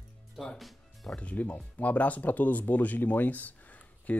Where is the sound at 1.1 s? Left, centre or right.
Left.